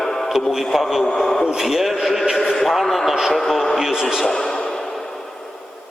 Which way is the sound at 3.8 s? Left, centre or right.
Centre.